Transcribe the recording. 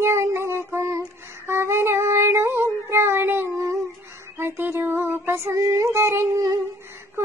ഞാൻ നൽകും. അവനാണു എൻ പ്രാണൻ അതിരൂപസുന്ദരൻ.